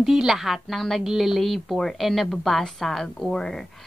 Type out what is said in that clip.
Hindi lahat ng nagle-labor ay nababasag or